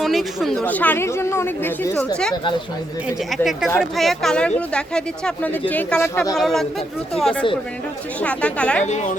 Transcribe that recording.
অনেক সুন্দর, শাড়ির জন্য অনেক বেশি চলছে। এই যে একটা একটা করে ভাইয়া কালারগুলো দেখায় দিচ্ছে, আপনাদের যে কালারটা ভালো লাগবে দ্রুত অর্ডার করবেন। এটা হচ্ছে সাদা কালার।